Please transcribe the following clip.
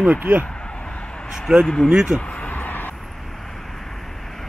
Aqui, ó. Os prédios bonitos.